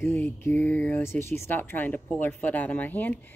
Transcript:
Good girl. So she stopped trying to pull her foot out of my hand.